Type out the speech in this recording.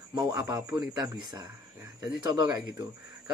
Mau apapun kita bisa. Ya, jadi contoh kayak gitu.